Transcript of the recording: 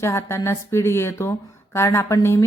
हातांना स्पीड येतो, कारण आपण नेहमी.